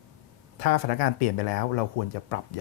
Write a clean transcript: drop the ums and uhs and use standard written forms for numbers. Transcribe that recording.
ถ้าสถานการณ์เปลี่ยนไปแล้ว เราควรจะปรับ